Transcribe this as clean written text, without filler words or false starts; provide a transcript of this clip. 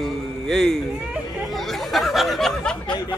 Hey.